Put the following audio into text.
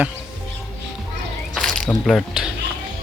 Complete.